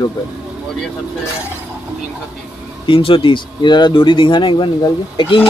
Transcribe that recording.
रुपये। और ये सबसे 330। 330। ये ज़रा दूरी दिखाना एक बार निकाल के। पैकिंग।